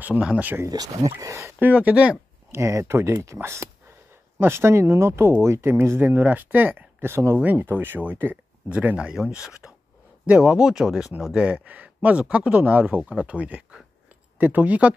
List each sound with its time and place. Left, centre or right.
0.7 s speech: right
1.6 s speech: right
2.5 s speech: right
7.1 s speech: right
7.4 s speech: right
8.6 s speech: right
10.2 s speech: centre
11.4 s speech: right